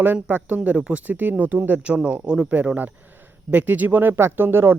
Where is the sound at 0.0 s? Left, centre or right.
Right.